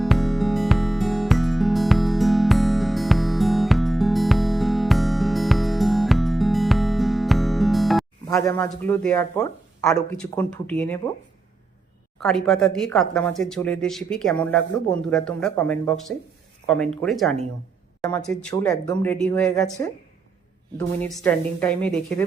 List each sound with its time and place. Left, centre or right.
0.0 s music: centre
8.3 s speech: centre
12.2 s a woman's voice: centre